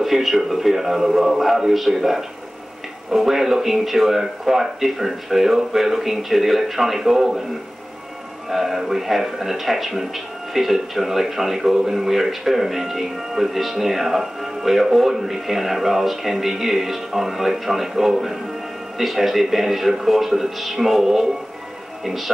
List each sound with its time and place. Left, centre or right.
0.0 s speech: centre
8.5 s speech: centre